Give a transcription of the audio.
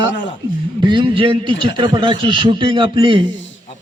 भीम जयंती चित्रपटाची शूटिंग आपली.